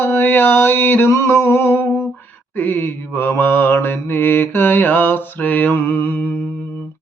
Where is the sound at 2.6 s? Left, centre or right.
Left.